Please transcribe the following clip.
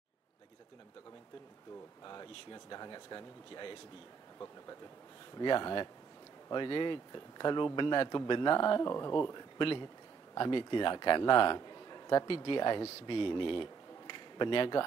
Lagi satu nak minta komen Tun untuk isu yang sedang hangat sekarang ni, GISB. Apa pendapat Tun? Ya, oh, jadi kalau benar tu benar, oh, boleh ambil tindakan lah. Tapi GISB ni perniagaan.